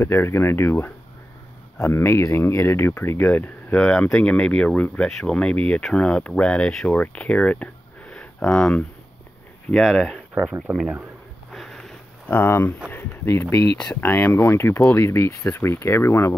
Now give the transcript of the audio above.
Put there is going to do amazing. It'll do pretty good. So I'm thinking maybe a root vegetable, maybe a turnip, radish, or a carrot. If you got a preference, let me know. These beets, I am going to pull these beets this week, every one of them.